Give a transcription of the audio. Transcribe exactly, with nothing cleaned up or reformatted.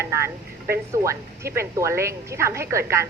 นั้นเป็นส่วนที่เป็นตัวเร่งที่ทำให้เกิดการ